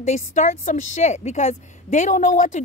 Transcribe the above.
They start some shit because they don't know what to